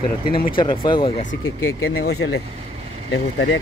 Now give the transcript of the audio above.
Pero tiene mucho refuego, oiga, así que ¿qué negocio les gustaría?